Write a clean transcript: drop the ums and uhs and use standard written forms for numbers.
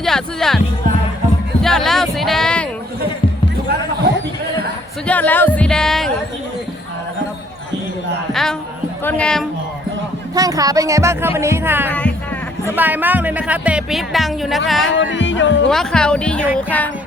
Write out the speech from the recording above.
ยอดสุดยอด สุดยอดแล้วสีแดง สุดยอดแล้วสีแดง เอาคนงาม ข้างขาเป็นไงบ้างคะวันนี้ค่ะ สบายมากเลยนะคะ เตะปี๊บดังอยู่นะคะ หัวเข่าดีอยู่ค่ะ